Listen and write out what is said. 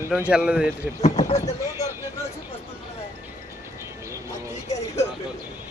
నుంచి వెళ్ళలేదు ఏంటి చెప్పు.